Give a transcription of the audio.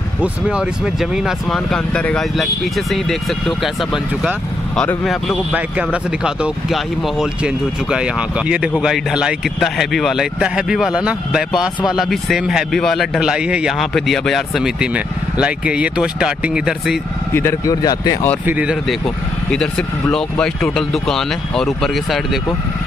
उसमें और इसमें ज़मीन आसमान का अंतर है गाइस। लाइक पीछे से ही देख सकते हो कैसा बन चुका है। और मैं आप लोगों को बैक कैमरा से दिखाता हूँ क्या ही माहौल चेंज हो चुका है यहाँ का। ये देखो गाइस ढलाई कितना हैवी वाला, इतना हैवी वाला ना, बाईपास वाला भी सेम हैवी वाला ढलाई है यहाँ पे दिया बाजार समिति में। लाइक ये तो स्टार्टिंग इधर से इधर की ओर जाते हैं और फिर इधर देखो, इधर सिर्फ block wise total दुकान है। और ऊपर के साइड देखो।